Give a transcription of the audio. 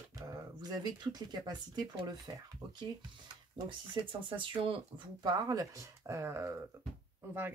Vous avez toutes les capacités pour le faire, ok? Donc, si cette sensation vous parle, on va